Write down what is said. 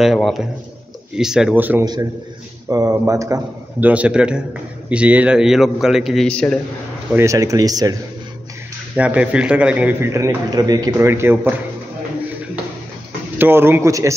है वहाँ पे, इस साइड वॉशरूम, उस साइड बाथ का, दोनों सेपरेट है। इसे ये लोग का लेके इस साइड है और ये साइड के लिए इस साइड। यहाँ पे फिल्टर का, लेकिन अभी फिल्टर नहीं, फिल्टर भी एक ही प्रोवाइड किया ऊपर। तो रूम कुछ ऐसा।